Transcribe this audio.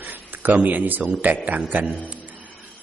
ก็มีอานิสงส์แตกต่างกัน